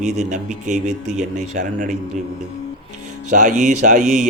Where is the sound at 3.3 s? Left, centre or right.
Right.